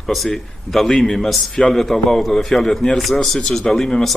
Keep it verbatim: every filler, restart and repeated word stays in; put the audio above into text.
Pasi dallimi mes fjalëve të Allahut dhe fjalëve të njerëzve është siç është dallimi mes.